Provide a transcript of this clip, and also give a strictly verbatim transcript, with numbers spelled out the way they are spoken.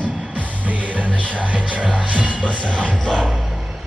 तेरा नशा है चढ़ा बस हम पर।